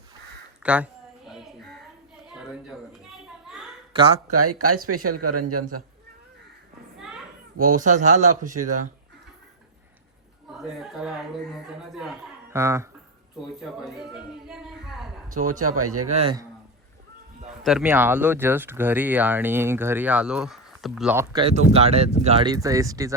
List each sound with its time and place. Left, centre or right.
0.6 s a sound: centre
2.3 s children playing: centre
3.9 s speech: centre
4.3 s speech: right
7.5 s speech: right
7.8 s speech: right
10.5 s speech: centre
15.6 s speech: right
16.1 s speech: centre
17.6 s speech: centre